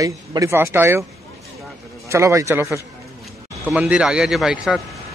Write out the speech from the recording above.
भाई बड़ी फास्ट आए हो, चलो भाई चलो फिर। तो मंदिर आ गया जी भाई के साथ।